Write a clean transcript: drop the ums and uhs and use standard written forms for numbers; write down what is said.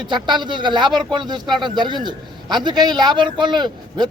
చట్టాలు లేబర్ కోడ్లు తీసుకురావడం జరిగింది. అందుకే ఈ లేబర్ కోడ్లు.